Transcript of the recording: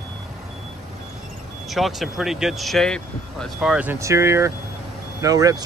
Truck's in pretty good shape as far as interior. No rips.